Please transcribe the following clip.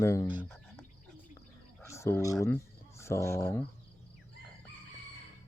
1 0 2.